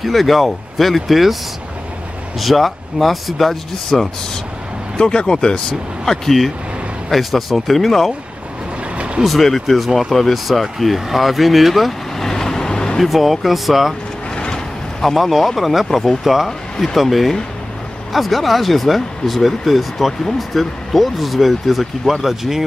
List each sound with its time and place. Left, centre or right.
0.0 s speech: centre
4.9 s speech: left
5.7 s speech: centre
7.1 s speech: centre
8.9 s vehicle: right
9.4 s speech: centre
12.2 s vehicle: centre
13.0 s speech: centre
14.5 s a sound: centre
15.1 s speech: centre
16.8 s speech: centre